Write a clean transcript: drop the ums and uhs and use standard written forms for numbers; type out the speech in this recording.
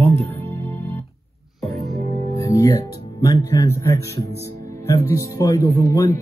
Wonder. And yet, mankind's actions have destroyed over 1.